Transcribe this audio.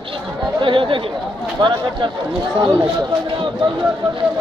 नुकसान नहीं।